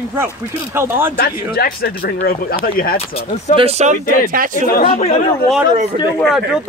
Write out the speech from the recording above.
Rope. We could have held on to you. Jack said to bring rope. I thought you had some. There's some attached to the probably underwater over there. Where I built.